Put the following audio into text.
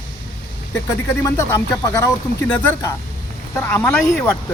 ते कधी कधी म्हणतात, आमच्या पगारावर तुमची नजर का? तर आम्हालाही हे वाटतं.